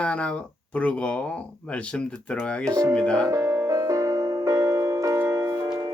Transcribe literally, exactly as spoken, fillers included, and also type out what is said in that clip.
하나 부르고 말씀 듣도록 하겠습니다.